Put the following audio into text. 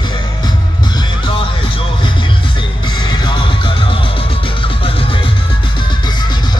है। लेता है जो भी दिल से श्री राम का नाम, एक पल में उसकी।